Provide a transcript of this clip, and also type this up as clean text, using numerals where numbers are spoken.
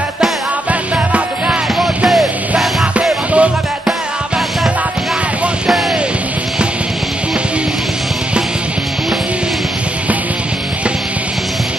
Bestea, beste batzuk gutxi. Zergatik batzuk bestea, beste batzuk gutxi. Gutxi. Gutxi.